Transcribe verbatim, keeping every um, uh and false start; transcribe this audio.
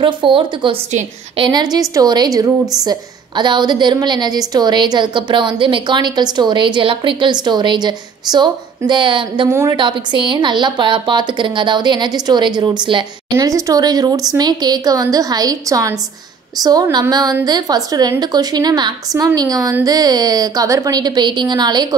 அப்புறம் fourth question energy storage routes, அதாவது thermal energy storage, அதுக்கப்புறம் வந்து mechanical storage, electrical storage. So இந்த இந்த மூணு டாபிக்ஸையும் நல்லா பா பார்த்துக்கிறங்க. அதாவது எனர்ஜி ஸ்டோரேஜ் ரூட்ஸில் எனர்ஜி ஸ்டோரேஜ் ரூட்ஸுமே கேட்க வந்து high chance. So நம்ம வந்து ஃபஸ்ட்டு ரெண்டு கொஷினை மேக்ஸிமம் நீங்கள் வந்து கவர் பண்ணிட்டு போயிட்டீங்கனாலே.